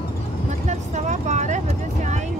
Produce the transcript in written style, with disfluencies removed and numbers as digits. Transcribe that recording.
मतलब 12:15 बजे से आई।